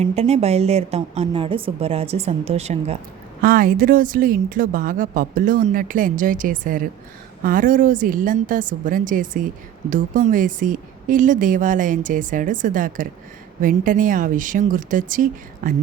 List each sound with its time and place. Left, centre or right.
0.0 s speech: right